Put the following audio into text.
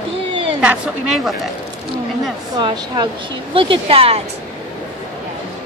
That's what we made with it. Oh my gosh, how cute. Look at that.